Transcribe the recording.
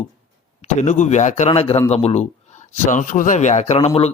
తెలుగు వ్యాకరణ గ్రంథములు, సంస్కృత వ్యాకరణములు.